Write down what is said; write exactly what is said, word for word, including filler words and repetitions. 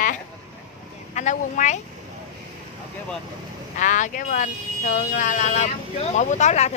Anh ở quận mấy? Ở kế bên. À, kế bên. Thường là là, là mỗi buổi tối là.